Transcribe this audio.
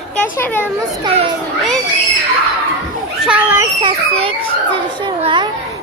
Qəşəng belə musiqa yeridir. Uşaqlar səsi qışqırışırlar.